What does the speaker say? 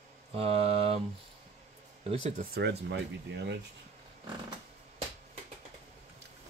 It looks like the threads might be damaged.